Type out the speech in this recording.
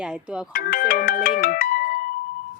ยายตัวของเซลล์มะเร็ง